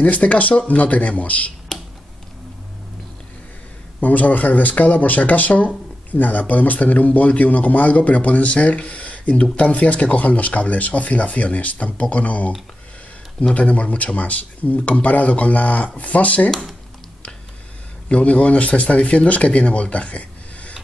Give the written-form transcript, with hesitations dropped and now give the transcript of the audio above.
En este caso no tenemos. Vamos a bajar de escala por si acaso. Nada, podemos tener un voltio 1, algo, pero pueden ser inductancias que cojan los cables, oscilaciones. Tampoco no tenemos mucho más. Comparado con la fase, lo único que nos está diciendo es que tiene voltaje.